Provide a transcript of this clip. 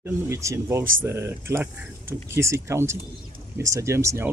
Which involves the clerk to Kisii County, Mr. James Nyaoga.